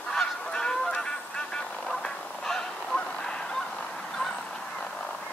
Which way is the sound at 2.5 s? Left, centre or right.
Centre.